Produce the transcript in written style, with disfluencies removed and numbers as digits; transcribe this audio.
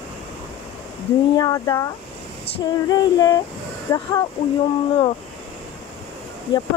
Dünyada çevreyle daha uyumlu.